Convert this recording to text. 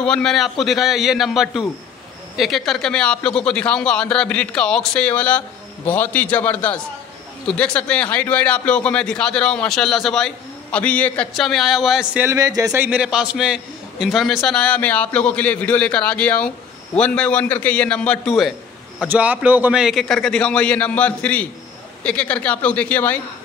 1 मैंने आपको दिखाया, ये नंबर 2। एक एक करके मैं आप लोगों को दिखाऊंगा। आंध्रा ब्रीड का ऑक्स है ये वाला, बहुत ही ज़बरदस्त। तो देख सकते हैं हाइट वाइट आप लोगों को मैं दिखा दे रहा हूँ माशाल्लाह से भाई। अभी ये कच्चा में आया हुआ है सेल में, जैसा ही मेरे पास में इन्फॉर्मेशन आया मैं आप लोगों के लिए वीडियो लेकर आ गया हूँ। 1 बाय 1 करके ये नंबर 2 है और जो आप लोगों को मैं एक एक करके दिखाऊंगा ये नंबर 3। एक एक करके आप लोग देखिए भाई।